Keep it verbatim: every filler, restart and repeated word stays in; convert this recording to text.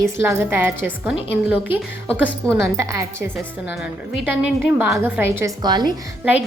Paste లాగా తయారు చేసుకొని ఇందులోకి ఒక స్పూన్ అంతా యాడ్ చేసేస్తున్నాను అంటారు. వీటన్నింటిని బాగా ఫ్రై చేసుకోవాలి. లైట్.